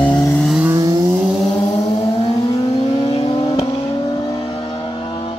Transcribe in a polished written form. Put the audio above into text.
(no speech)